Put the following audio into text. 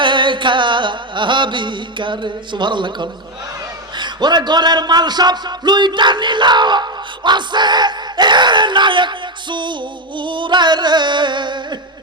দেখাবি কারে? সুবহানাল্লাহ কন। ওরে ঘরের মাল সব লুইটা নিল, আছে এ নায়ক সুরায় রে।